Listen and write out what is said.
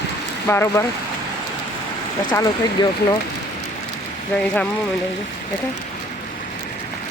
બારોબર. ચાલુ થઈ ગયો સ્નો. જઈ જામવા માંડ્યો છે, દેખાય.